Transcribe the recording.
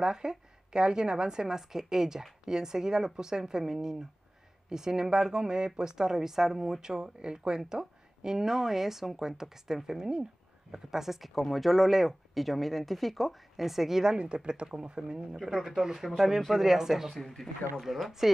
Coraje que alguien avance más que ella, y enseguida lo puse en femenino. Y sin embargo me he puesto a revisar mucho el cuento y no es un cuento que esté en femenino. Lo que pasa es que como yo lo leo y yo me identifico, enseguida lo interpreto como femenino. Yo creo que todos los que hemos también podría ser. Nos identificamos, ¿verdad? Sí.